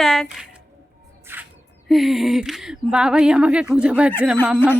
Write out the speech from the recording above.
দেখ বাবাই আমাকে খুঁজে পাচ্ছে না, মাম্মা।